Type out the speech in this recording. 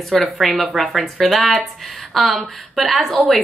Sort of frame of reference for that. But as always,